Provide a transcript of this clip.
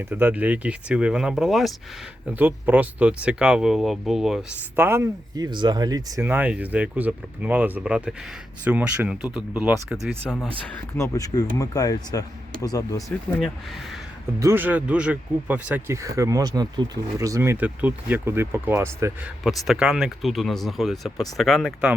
Да, для яких цілей вона бралась. Тут просто цікаво було стан і взагалі ціна, за яку запропонували забрати цю машину. Тут, от, будь ласка, дивіться, у нас кнопочкою вмикається позаду освітлення. Дуже-дуже купа всяких можна тут, розумієте, тут є куди покласти. Подстаканник тут у нас знаходиться, подстаканник там.